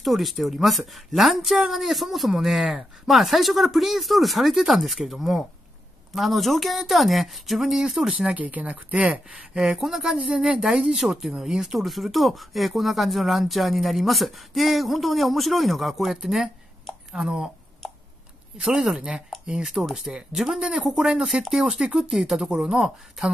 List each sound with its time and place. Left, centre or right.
0.0 s speech: centre
8.4 s speech: right
9.8 s speech: centre
10.3 s speech: right
10.9 s speech: centre
17.8 s a sound: centre
18.6 s speech: centre
19.4 s speech: centre
19.7 s speech: centre